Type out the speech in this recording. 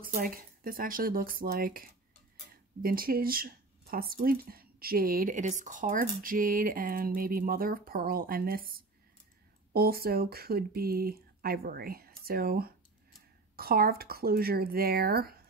This actually looks like vintage, possibly jade. It is carved jade and maybe mother of pearl, and this also could be ivory. So carved closure there.